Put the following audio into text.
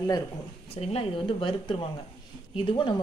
இருக்கும். சரிங்களா? இது வந்து வறுத்துருவாங்க. இதுவும் நம்ம.